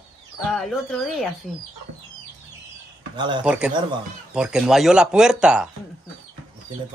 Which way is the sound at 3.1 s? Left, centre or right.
Centre.